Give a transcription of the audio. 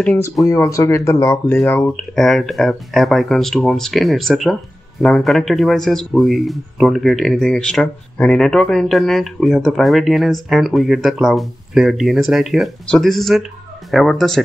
Settings, we also get the lock layout, add app icons to home screen, etc. Now in connected devices, we don't get anything extra. And in network and internet, we have the private DNS and we get the Cloudflare DNS right here. So this is it about the settings.